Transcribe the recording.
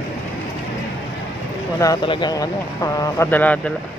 Wala talagang ano, kadala-dala.